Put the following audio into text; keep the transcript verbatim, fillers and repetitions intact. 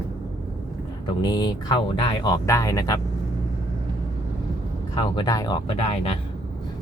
ตรงนี้เข้าได้ออกได้นะครับ เข้าก็ได้ออกก็ได้นะ